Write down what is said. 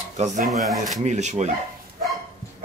قصدي انه يعني خميل شوي.